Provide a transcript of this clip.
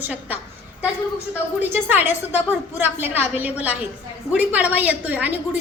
शकता. त्याचबरोबर बघू शकता, गुढीच्या साड्या सुद्धा भरपूर आपल्याकडे अवेलेबल आहेत. गुढीपाडवा येतोय आणि गुढी.